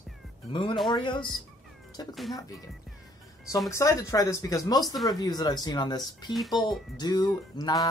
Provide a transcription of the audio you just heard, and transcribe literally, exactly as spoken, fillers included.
Moon Oreos, typically not vegan. So I'm excited to try this because most of the reviews that I've seen on this, people do not